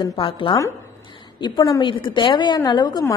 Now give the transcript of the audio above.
பார்க்கலாம். இப்போ நம்ம இதுக்கு தேவையான அளவுக்கு.